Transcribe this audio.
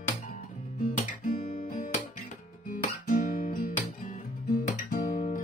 (no speech)